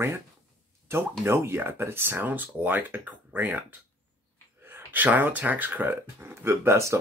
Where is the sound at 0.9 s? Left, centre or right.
Right.